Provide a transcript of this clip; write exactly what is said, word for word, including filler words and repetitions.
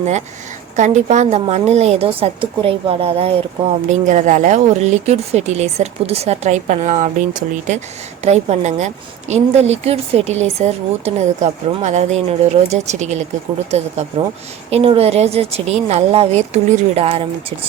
கண்டிப்பாக அந்த மண்ணில் ஏதோ சத்து குறைபாடாக தான் இருக்கும் அப்படிங்கிறதால ஒரு லிக்விட் ஃபெர்டிலைசர் புதுசாக ட்ரை பண்ணலாம் அப்படின்னு சொல்லிட்டு ட்ரை பண்ணேங்க. இந்த லிக்விட் ஃபெர்டிலைசர் ஊற்றுனதுக்கப்புறம், அதாவது என்னோடய ரோஜா செடிகளுக்கு கொடுத்ததுக்கப்புறம் என்னோடய ரோஜா செடி நல்லாவே துளிர் விட ஆரம்பிச்சிருச்சு.